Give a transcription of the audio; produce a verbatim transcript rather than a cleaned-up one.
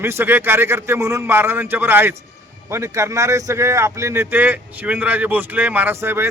मी सगळे कार्यकर्ते म्हणून महाराजांच्या बरोबर आहेच, पण करणारे सगळे आपले नेते शिवेंद्रराजे भोसले महाराज साहेब आहेत.